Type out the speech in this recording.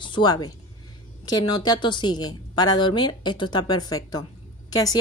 Suave, que no te atosigue. Para dormir esto está perfecto. Que así.